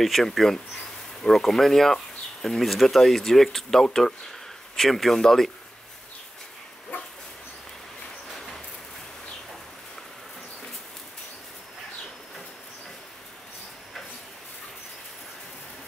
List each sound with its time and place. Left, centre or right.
0.0 s speech: centre
6.9 s dog: left